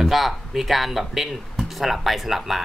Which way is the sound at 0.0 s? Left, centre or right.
Centre.